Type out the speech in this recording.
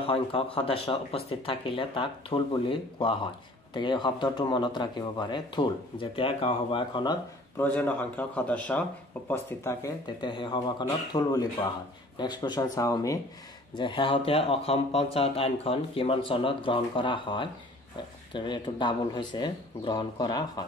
সংখ্যক সদস্য উপস্থিত থাকিলে তাক থুল বুলি কোৱা হয়। গতিকে এই শব্দটো মনত ৰাখিব পাৰে, থুল। যেতিয়া গাঁও সভা এখনত প্ৰয়োজনীয় সংখ্যক সদস্য উপস্থিত থাকে, তেতিয়া সেই সভাখনক থুল বুলি কোৱা হয়। নেক্সট কুৱেশ্যন চাওঁ আমি যে শেহতীয়া অসম পঞ্চায়ত আইনখন কিমান চনত গ্ৰহণ কৰা হয়? এইটো ডাবল হৈছে, গ্ৰহণ কৰা হয়।